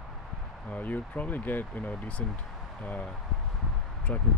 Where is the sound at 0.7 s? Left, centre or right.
Left.